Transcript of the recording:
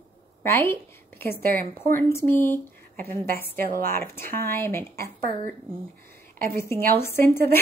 right? Because they're important to me. I've invested a lot of time and effort and everything else into